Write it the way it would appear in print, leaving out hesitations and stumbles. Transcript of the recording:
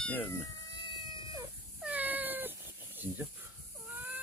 Yer mi? Sincap.